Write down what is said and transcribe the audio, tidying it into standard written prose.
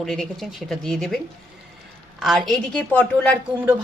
করে রেখেছেন সেটা দিয়ে দেবেন। আর এইদিকে পটল আর কুমড়ো।